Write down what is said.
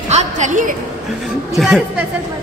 आप चलिए। You are special.